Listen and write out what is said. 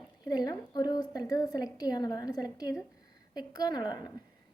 ഇതെല്ലാം ഒരു സ്ഥലത്ത് സെലക്ട് ചെയ്യുക എന്നുള്ളതാണ്, സെലക്ട് ചെയ്ത് വെക്കുക എന്നുള്ളതാണ്.